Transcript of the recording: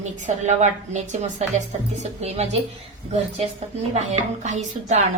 मिक्सरला वाटण्याचे मसाले असतात ते सगळे माझे घरचे असतात. मी बाहेरून काही सुद्धा आणत.